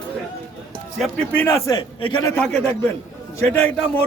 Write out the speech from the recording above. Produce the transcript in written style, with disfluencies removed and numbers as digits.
Safety pin আছে এখানে থাকে দেখবেন, সেটা এটা।